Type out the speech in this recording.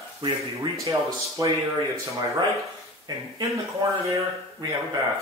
We have the retail display area to my right, and in the corner there, we have a bathroom.